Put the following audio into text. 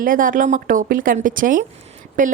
వెళ్ళే దారిలో మాకు టోపీలు కనిపించాయి. పిల్లలు.